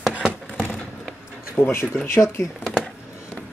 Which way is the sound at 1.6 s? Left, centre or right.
Left.